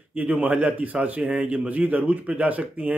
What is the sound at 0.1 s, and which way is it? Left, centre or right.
A man's voice, right.